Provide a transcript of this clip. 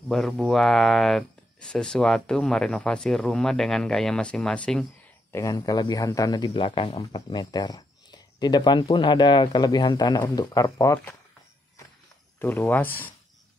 Berbuat sesuatu, merenovasi rumah dengan gaya masing-masing dengan kelebihan tanah di belakang 4 meter. Di depan pun ada kelebihan tanah untuk carport. Itu luas.